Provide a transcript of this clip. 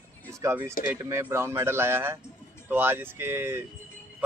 इसका अभी स्टेट में ब्राउन मेडल आया है। तो आज इसके।